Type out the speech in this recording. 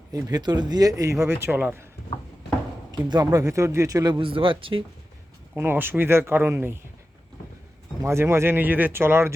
এই ভেতর দিয়ে এইভাবে চলার, কিন্তু আমরা ভেতর দিয়ে চলে বুঝতে পারছি কোনো অসুবিধার কারণ নেই। মাঝে মাঝে নিজেদের চলার।